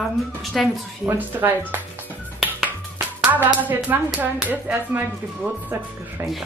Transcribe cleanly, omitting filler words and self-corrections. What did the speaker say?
Haben, bestellen wir zu viel. Und Streit. Aber was wir jetzt machen können, ist erstmal die Geburtstagsgeschenke.